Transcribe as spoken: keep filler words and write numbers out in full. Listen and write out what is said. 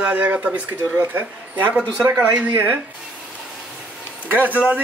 आ जाएगा तब इसकी ज़रूरत है। यहाँ पर दूसरा कढ़ाई लिए है, गैस जला दी।